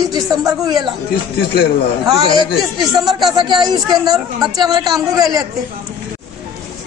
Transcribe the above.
दिसंबर को ये ला। 30 ले। हाँ, 31 दिसंबर कैसा क्या है, उसके अंदर बच्चे हमारे काम को गए लेते।